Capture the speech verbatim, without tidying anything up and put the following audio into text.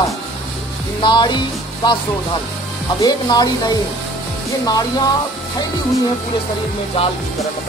नाड़ी का शोधन। अब एक नाड़ी नहीं है, ये नाड़ियां फैली हुई हैं पूरे शरीर में जाल की तरह।